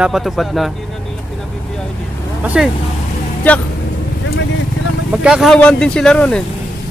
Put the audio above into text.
Napatupad na. Hindi na nila pinabibiyahe dito. Kasi, tiyak, magkakahawan din sila ron eh.